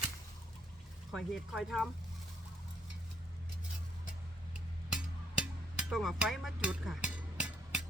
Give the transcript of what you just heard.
ค่อยเฮ็ดค่อยทำ ต้องเอาไฟมาจุดค่ะ